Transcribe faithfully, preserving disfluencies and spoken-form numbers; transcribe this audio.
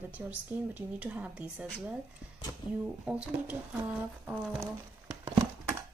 With your skin, but you need to have these as well. You also need to have a